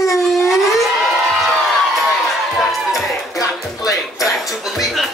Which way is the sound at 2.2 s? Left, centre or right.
Centre.